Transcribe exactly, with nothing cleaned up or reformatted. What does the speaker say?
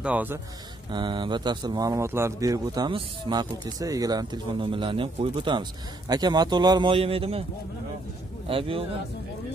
Hozir batafsil ma'lumotlarni berib o'tamiz. Ma'qul kelsa, egalarining telefon nomerlarini ham qo'yib o'tamiz. Aka, motorlar moy yemaydimi? Aybi yo'qmi?